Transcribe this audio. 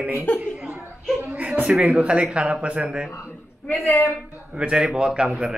नहीं, सिर्फ इनको खाली खाना पसंद है। बेचारी बहुत काम कर रहे हैं।